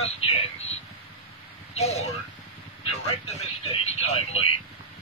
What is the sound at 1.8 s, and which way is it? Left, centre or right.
Speech, left.